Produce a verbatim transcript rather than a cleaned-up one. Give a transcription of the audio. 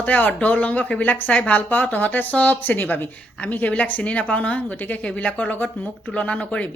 তহঁতে অৰ্ধ উলংগ সেইবিলাক চাই ভাল পাওঁ, তহঁতে চব চিনি পাবি। আমি সেইবিলাক চিনি নাপাওঁ নহয়, গতিকে সেইবিলাকৰ লগত মোক তুলনা নকৰিবি।